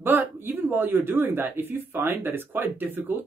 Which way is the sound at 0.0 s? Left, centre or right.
Right.